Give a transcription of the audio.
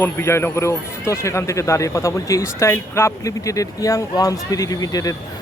বিজয়নগরে অবস্থিত, সেখান থেকে দাঁড়িয়ে কথা বলছি। স্টাইল ক্রাফট লিমিটেডের ইয়াং ওয়ান্স বিডি লিমিটেডের।